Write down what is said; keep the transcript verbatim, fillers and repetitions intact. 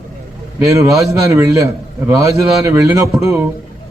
నేను రాజధాని వెళ్ళాను. రాజధాని వెళ్ళినప్పుడు.